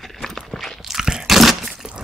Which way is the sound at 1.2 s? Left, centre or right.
Centre.